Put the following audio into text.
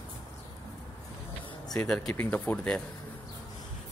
See, they're keeping the food there.